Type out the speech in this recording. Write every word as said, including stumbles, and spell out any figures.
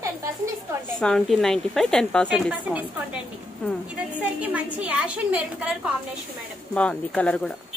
Ten percent discount. Seventeen ninety five, ten percent discount. Discount అండి. ఇది వచ్చేసరికి మంచి ash and maroon colour combination madam. బాగుంది colour కూడా.